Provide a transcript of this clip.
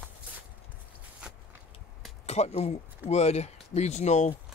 Cottonwood Regional.